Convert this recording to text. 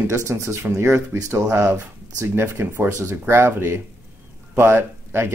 Distances from the Earth, we still have significant forces of gravity, but